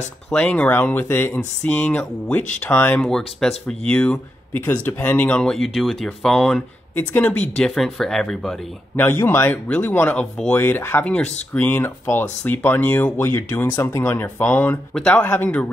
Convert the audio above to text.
Playing around with it and seeing which time works best for you, because depending on what you do with your phone, it's gonna be different for everybody. Now, you might really wanna avoid having your screen fall asleep on you while you're doing something on your phone without having to